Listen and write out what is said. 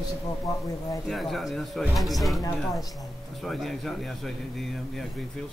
Of what we've already got. Yeah, exactly, that's right. And seeing our Iceland. That's right, yeah, exactly, that's right. The Greenfield.